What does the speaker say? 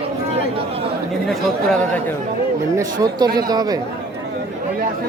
নিম্নে 70,000 যেতে হবে। নিম্নে 70 যেতে হবে।